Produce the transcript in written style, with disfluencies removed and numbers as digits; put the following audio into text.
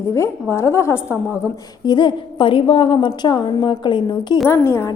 இதுவே வரதஹஸ்தமாகும். இது பரிபாகமற்ற ஆன்மாக்களை நோக்கி தான் நீ.